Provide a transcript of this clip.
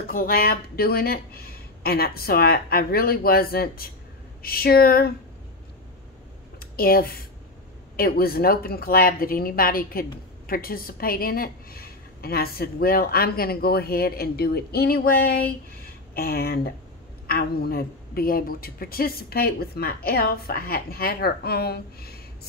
Collab doing it. And so I really wasn't sure if it was an open collab that anybody could participate in it. And I said, well, I'm going to go ahead and do it anyway. And I want to be able to participate with my elf. I hadn't had her on.